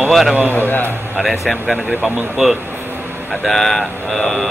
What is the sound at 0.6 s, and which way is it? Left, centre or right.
Speech, left.